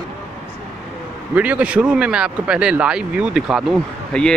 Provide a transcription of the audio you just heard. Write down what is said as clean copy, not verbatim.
Video के शुरू में मैं आपको पहले लाइव व्यू दिखा दूं। ये।